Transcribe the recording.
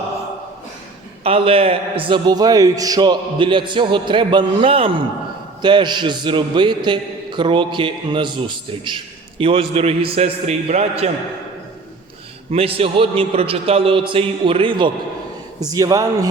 Але забувають, що для цього треба нам теж зробити кроки назустріч. І ось, дорогі сестри і браття, ми сьогодні прочитали оцей уривок з Євангелія.